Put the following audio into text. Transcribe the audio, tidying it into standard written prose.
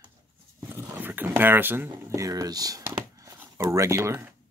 For comparison, here is a regular.